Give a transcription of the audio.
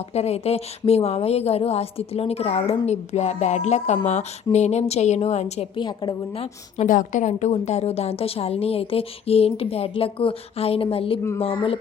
Doctor అయితే మీ మామయ్య గారు ఆ స్థితిలోనికి రావడం నీ బ్యాడ్ లక్ అమ్మా, నేనేం చెయ్యను అని చెప్పి అక్కడ ఉన్న డాక్టర్ అంటూ ఉంటారు. దాంతో శాలిని అయితే ఏంటి బ్యాడ్ లక్, ఆయన మళ్ళీ మామూలు.